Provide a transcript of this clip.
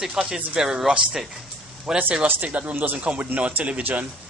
Cottage is very rustic. When I say rustic, that room doesn't come with no television.